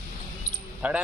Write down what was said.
Third.